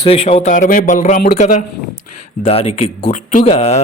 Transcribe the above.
శేషావతారమే బలరాముడు కదా. దానికి గుర్తుగా